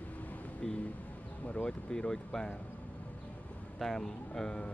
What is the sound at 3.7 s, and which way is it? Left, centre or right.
Speech, centre.